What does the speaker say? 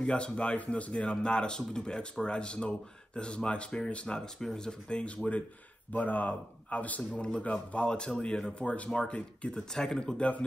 You got some value from this. Again, I'm not a super duper expert. I just know this is my experience and I've experienced different things with it. But obviously, if you want to look up volatility in the Forex market, get the technical definition.